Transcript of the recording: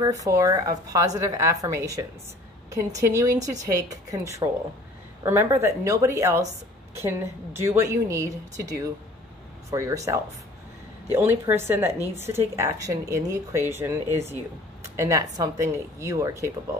Number 4 of positive affirmations, continuing to take control. Remember that nobody else can do what you need to do for yourself. The only person that needs to take action in the equation is you, and that's something that you are capable.